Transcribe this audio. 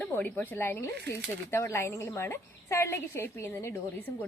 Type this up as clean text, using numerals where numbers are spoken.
Body portion ലൈനിങ്ങിലും sleeves without ലൈനിങ്ങിലുമാണ്. സൈഡിലേക്ക് shape ചെയ്യുന്നതിന് ഡോറീസും.